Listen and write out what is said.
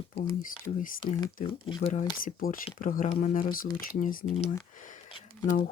Повністю весь негатив убираю, всі порчі, програми на розлучення знімаю. На.